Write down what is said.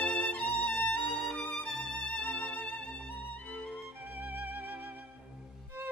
(no speech)